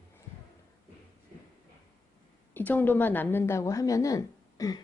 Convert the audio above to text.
이 정도만 남는다고 하면은.